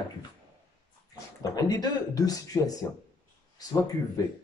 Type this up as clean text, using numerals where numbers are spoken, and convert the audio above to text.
Q. Donc عندي deux situations, soit QV.